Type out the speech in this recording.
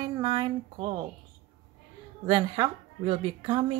9 calls. Then help will be coming.